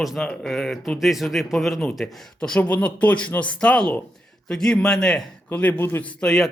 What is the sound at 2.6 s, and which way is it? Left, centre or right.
Speech, left.